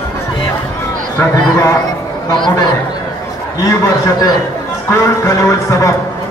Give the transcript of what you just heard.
ശ്രദ്ധിക്കുക, നമ്മുടെ ഈ വർഷത്തെ സ്കൂൾ കലോത്സവം.